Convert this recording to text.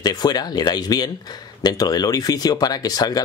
Desde fuera le dais bien dentro del orificio para que salga